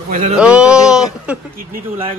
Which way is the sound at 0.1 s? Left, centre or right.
Centre.